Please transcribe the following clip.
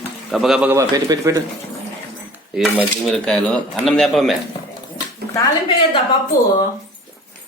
గబ గబ గబా పెట్టు పెట్టు పెట్టు. ఇవి మజ్జిగ మిరపకాయలు. అన్నం తేపమే. తాలింపు వేయద్దా పప్పు?